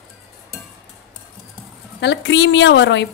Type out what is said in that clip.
நல்லா க்ரீமியாக வரும்.